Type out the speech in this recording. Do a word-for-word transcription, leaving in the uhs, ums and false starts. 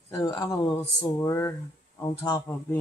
So I'm a little sore on top of being.